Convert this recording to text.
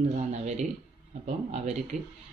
അവർ. അപ്പം അവർക്ക്.